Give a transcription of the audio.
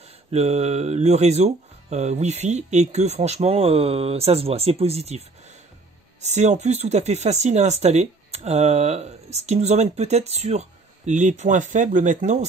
le réseau Wi-Fi et que franchement ça se voit, c'est positif. C'est en plus tout à fait facile à installer, ce qui nous emmène peut-être sur les points faibles maintenant.